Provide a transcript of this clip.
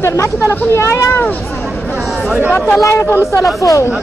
معاكي تليفون يا آية؟ طب طلعي رقم التليفون.